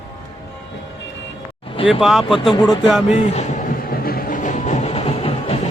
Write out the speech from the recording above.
हे पहा, पतंग उडवतोय आम्ही.